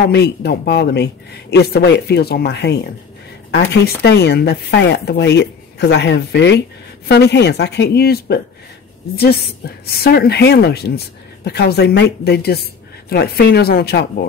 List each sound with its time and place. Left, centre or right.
0.1 s speech: left